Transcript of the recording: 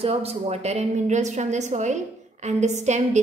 Absorbs water and minerals from the soil, and the stem